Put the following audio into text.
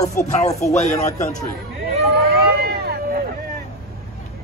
Powerful, powerful way in our country.